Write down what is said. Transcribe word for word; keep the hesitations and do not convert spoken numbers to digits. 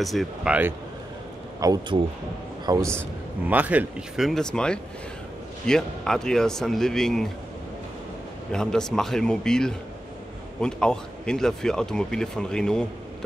Bei Autohaus Machel. Ich filme das mal. Hier Adria Sun Living. Wir haben das Machel Mobil und auch Händler für Automobile von Renault.